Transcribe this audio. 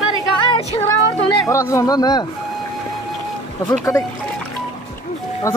Ora asuk ne. Asuk kadi.